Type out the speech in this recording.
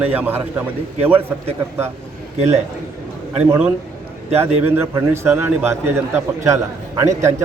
या महाराष्ट्रामध्ये केवळ सत्तेकरता केलं आहे आणि म्हणून त्या देवेंद्र फडणवीसांना आणि भारतीय जनता पक्षाला आणि त्यांच्या.